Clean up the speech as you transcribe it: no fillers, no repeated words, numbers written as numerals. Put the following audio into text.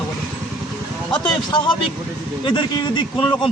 অতএব স্বাভাবিক এদেরকে যদি কোনো রকম।